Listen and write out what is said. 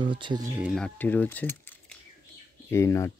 হচ্ছে যে এই নাটটি রয়েছে, এই নাট।